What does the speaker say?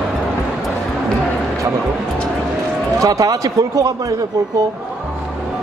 잡아줘. 자, 다 같이 볼콕 한번 해주세요. 볼콕.